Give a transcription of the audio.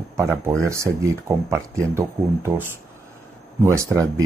para poder seguir compartiendo juntos nuestras vidas.